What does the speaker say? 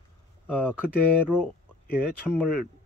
그대로, 예, 찬물.